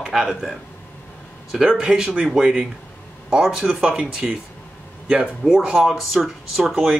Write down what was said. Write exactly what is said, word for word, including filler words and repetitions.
out of them. So they're patiently waiting, armed to the fucking teeth. You have warthogs cir- circling.